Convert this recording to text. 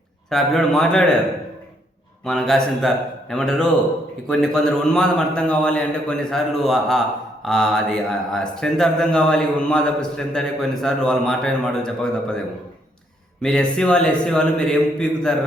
సరే, ఆ పిల్లడు మాట్లాడారు. మనం కాసింత ఏమంటారు, కొందరు ఉన్మాదం అర్థం కావాలి అంటే కొన్నిసార్లు అది ఆ స్ట్రెంత్ అర్థం కావాలి, ఉన్మాదపు స్ట్రెంత్ అంటే కొన్నిసార్లు వాళ్ళు మాట్లాడిన మాటలు చెప్పక తప్పదేమో. మీరు ఎస్సీ వాళ్ళు మీరు ఏం పీకుతారు?